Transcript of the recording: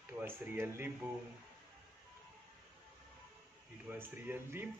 It was really boom. It was really.